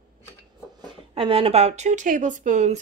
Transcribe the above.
And then about 2 tablespoons